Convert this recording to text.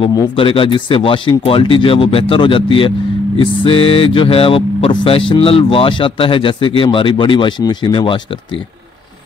वो मूव करेगा, जिससे वॉशिंग क्वालिटी जो है वो बेहतर हो जाती है। इससे जो है वो प्रोफेशनल वॉश आता है, जैसे कि हमारी बड़ी वॉशिंग मशीनें वॉश करती हैं।